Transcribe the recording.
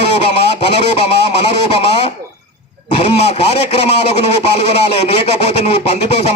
రూపమా, ధన రూపమా, మన రూపమా, ధర్మ కార్యక్రమాలకు నువ్వు పాల్గొనాలి. లేకపోతే నువ్వు పందితో.